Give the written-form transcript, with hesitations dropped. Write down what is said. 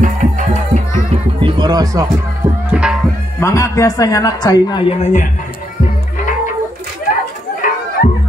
Diborosok. Mangga tiasa nyanak caina ayeuna nya.